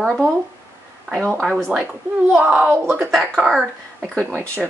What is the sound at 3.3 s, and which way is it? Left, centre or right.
Speech, centre.